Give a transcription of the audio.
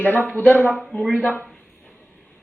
இல்லைன்னா புதர் தான், முள் தான்.